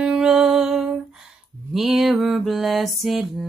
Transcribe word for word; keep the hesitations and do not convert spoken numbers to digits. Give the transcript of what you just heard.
Nearer, nearer, blessed.